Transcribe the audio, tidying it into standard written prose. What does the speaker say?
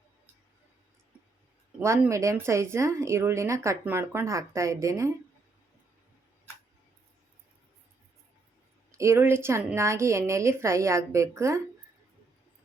ಒಂದು medium size ಈರುಳ್ಳಿನ cut ಮಾಡ್ಕೊಂಡು ಹಾಕ್ತಾ ಇದ್ದೇನೆ. ಈರುಳ್ಳಿ ಚೆನ್ನಾಗಿ ಎಣ್ಣೆಯಲ್ಲಿ ಫ್ರೈ ಆಗಬೇಕು.